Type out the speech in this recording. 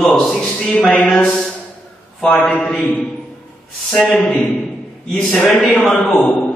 60 minus 43 17. ఈ 17 మనకు.